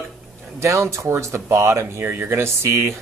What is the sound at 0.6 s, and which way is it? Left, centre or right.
Speech, right.